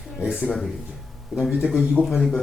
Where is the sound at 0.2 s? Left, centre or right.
Centre.